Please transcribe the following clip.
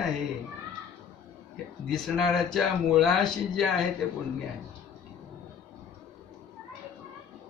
आहे. दिसणाऱ्याच्या मुळाशी जे आहे ते पुण्य आहे.